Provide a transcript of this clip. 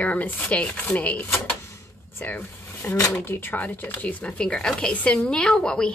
There are mistakes made. So I really do try to just use my finger. Okay, so now what we